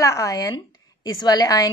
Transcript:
Ion इस वाले ion.